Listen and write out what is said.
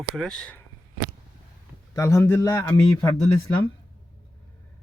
Fresh. তো আলহামদুলিল্লাহ, আমি ফারদুল ইসলাম।